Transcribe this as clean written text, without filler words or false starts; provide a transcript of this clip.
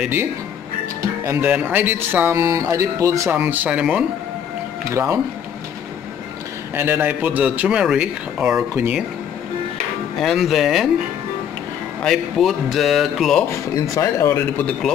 I did, and then I did put some cinnamon ground, and then I put the turmeric or kunyit, and then I put the clove inside. I already put the clove.